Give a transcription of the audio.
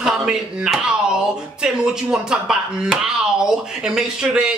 Comment now. Tell me what you want to talk about now. And make sure that